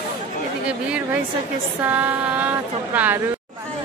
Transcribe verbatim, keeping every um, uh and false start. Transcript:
यतिकै भिड भइसकेछ थोप्राहरू।